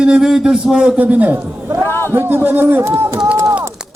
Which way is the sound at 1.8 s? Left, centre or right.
Left.